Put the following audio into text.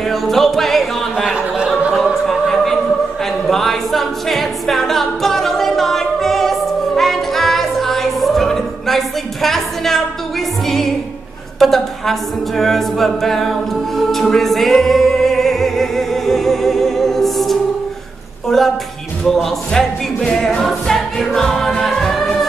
Sailed away on that little boat to heaven, and by some chance found a bottle in my fist. And as I stood nicely passing out the whiskey, but the passengers were bound to resist. For the people all said beware, All said you're on a heavenly.